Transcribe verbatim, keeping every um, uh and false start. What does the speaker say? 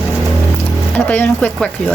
Ano pa yun? Kwek-kwek yun.